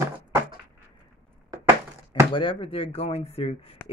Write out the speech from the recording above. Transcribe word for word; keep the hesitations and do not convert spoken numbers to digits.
And whatever they're going through,